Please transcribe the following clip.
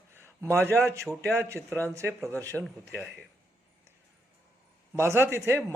माझ्या छोट्या चित्रांचे प्रदर्शन होते आहे. माझा तिथे.